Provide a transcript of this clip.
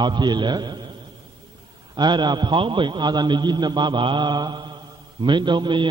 ဖြစ်လဲ။ အဲ့ဒါ ဖောင်းပိန်အာဇာနည်ကြီးနှစ်ပါးပါ။ မင်းတုန်းမင်း။